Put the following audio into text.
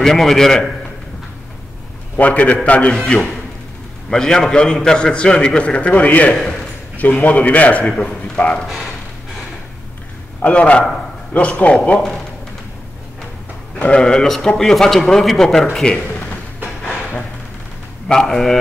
Proviamo a vedere qualche dettaglio in più. Immaginiamo che ogni intersezione di queste categorie c'è un modo diverso di prototipare. Allora, lo scopo, io faccio un prototipo perché? Ma,